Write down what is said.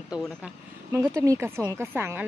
โตนะคะ มันก็จะมีกระสงกระสังอะไร